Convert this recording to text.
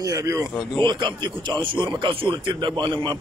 Nyɛ bɛ o luɣuli kam ti ku chaŋ suhurimi ka suhuri tiri Dagbaŋ ni ŋmani.